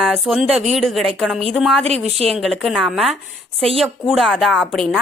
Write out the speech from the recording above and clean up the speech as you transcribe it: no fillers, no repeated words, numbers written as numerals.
சொந்த வீடு கிடைக்கணும், இது மாதிரி விஷயங்களுக்கு நாம செய்யக்கூடாதா அப்படின்னா